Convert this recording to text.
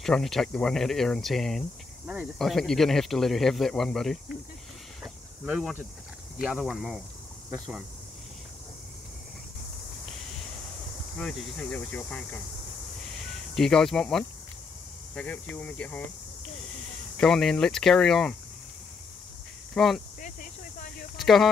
Trying to take the one out of Erin's hand. I think you're going to have to let her have that one, buddy. Moo wanted the other one more. This one. Moo, did you think that was your pinecone? Do you guys want one? Should I give it to you when we get home? Come on then, let's carry on. Come on. Bertie, shall we find you a Let's go home.